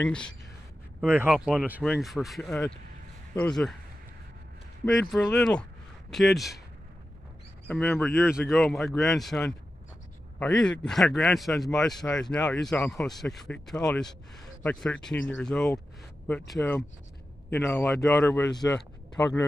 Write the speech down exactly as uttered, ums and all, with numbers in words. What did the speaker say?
And they hop on the swings for, uh, those are made for little kids. I remember years ago, my grandson, oh, he's, my grandson's my size now. He's almost six feet tall. He's like thirteen years old. But, um, you know, my daughter was uh, talking to